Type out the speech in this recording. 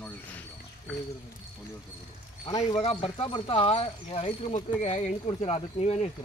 ಅಣ್ಣ, ಇವಾಗ ಬರ್ತಾ ಬರ್ತಾ ರೈತರ ಮಕ್ಕಳಿಗೆ ಹೆಣ್ಣು ಕೊಡ್ತೀರಾ, ಅದಕ್ಕೆ ನೀವೇನು ಹೇಳ್ತೀರಾ?